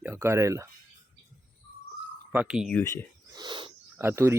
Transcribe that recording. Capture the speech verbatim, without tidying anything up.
આ કારેલા પાકી ગયું છે. આ તુરી.